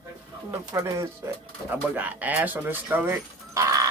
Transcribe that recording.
The funniest shit. I got ass on his stomach.